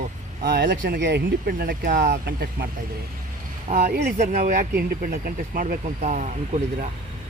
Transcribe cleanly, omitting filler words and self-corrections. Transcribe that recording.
ಎಲೆಕ್ಷನ್ಗೆ independent contest ಮಾಡ್ತಾಯಿದ್ದೀರಿ. ಹೇಳಿ sir, ನಾವು ಯಾಕೆ ಇಂಡಿಪೆಂಡೆಂಟ್ ಕಂಟೆಸ್ಟ್ ಮಾಡಬೇಕು ಅಂತ ಅಂದ್ಕೊಂಡಿದ್ದೀರಾ?